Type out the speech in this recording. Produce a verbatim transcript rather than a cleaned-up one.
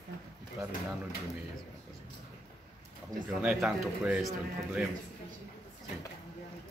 Mi pare un anno e due mesi, una cosa. Ma comunque non è tanto questo il problema. Sì.